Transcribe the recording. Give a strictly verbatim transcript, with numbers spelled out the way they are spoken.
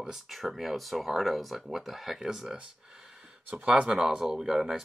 This tripped me out so hard. I was like, what the heck is this? So Plasma Nozzle, we got a nice